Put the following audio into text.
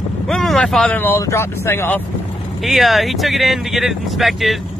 Went with my father-in-law to drop this thing off. He took it in to get it inspected.